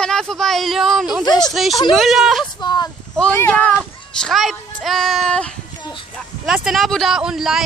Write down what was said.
Kanal vorbei, Leon_Müller. Und ja, schreibt, lasst ein Abo da und like.